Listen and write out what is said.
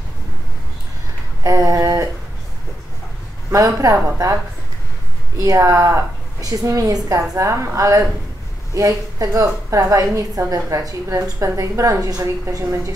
Mają prawo, tak? Ja się z nimi nie zgadzam, ale ja tego prawa im nie chcę odebrać i wręcz będę ich bronić, jeżeli ktoś im będzie